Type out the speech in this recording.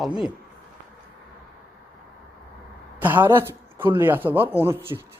Almayın. Təharət külliyyatı var, 13 cilddir.